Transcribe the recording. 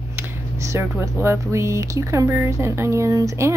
Served with lovely cucumbers and onions.